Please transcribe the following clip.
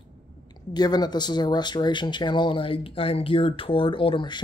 Given that this is a restoration channel and I am geared toward older